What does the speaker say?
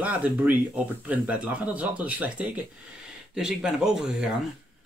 Debris op het printbed lag. En dat is altijd een slecht teken. Dus ik ben naar boven gegaan.